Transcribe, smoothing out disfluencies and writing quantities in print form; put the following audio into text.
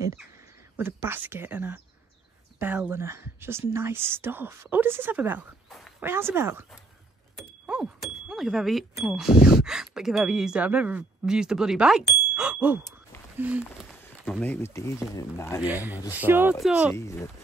With a basket and a bell and a just nice stuff. Oh, does this have a bell? Oh, it has a bell. Oh, I don't think I've ever used it. I've never used the bloody bike. Whoa. My mate was DJing at 9 a.m. I just thought, Shut up. Jesus.